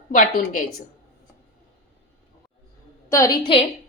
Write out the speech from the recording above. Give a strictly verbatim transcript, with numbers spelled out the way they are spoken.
वाटून घ्यायचं. तर इथे.